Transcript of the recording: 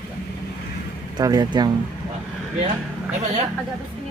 Kita lihat yang Ya.